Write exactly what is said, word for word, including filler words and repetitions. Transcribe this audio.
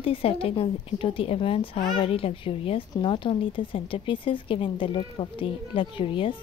The setting into the events are very luxurious, not only the centerpieces giving the look of the luxurious.